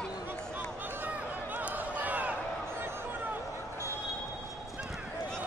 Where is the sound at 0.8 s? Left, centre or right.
Right.